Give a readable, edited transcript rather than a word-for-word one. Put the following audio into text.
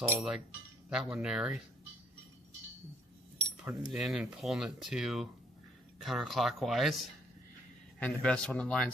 So like that one there, putting it in and pulling it to counterclockwise, and the best one that lines.